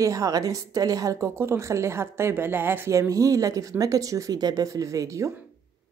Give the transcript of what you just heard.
غادي نسد عليها الكوكوط ونخليها طيب على عافية مهيله كيف ما كتشوفي دابا في الفيديو.